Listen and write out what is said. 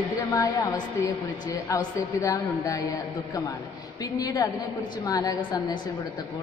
ദരിദ്രമായ അവസ്ഥയെക്കുറിച്ച് ഔസേപ്പിതാവിനുണ്ടായ ദുഃഖമാണ്. പിന്നീട് അതിനെക്കുറിച്ച് മാലാഖ സന്ദേശം കൊടുത്തപ്പോൾ.